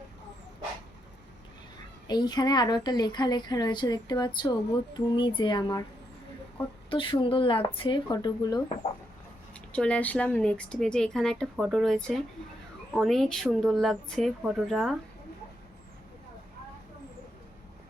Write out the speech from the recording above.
এইখানে আরও একটা লেখা লেখা রয়েছে, দেখতে পাচ্ছ, ওগো তুমি যে আমার। কত সুন্দর লাগছে ফটোগুলো। চলে আসলাম নেক্সট পেজে। এখানে একটা ফটো রয়েছে, অনেক সুন্দর লাগছে ফটোটা।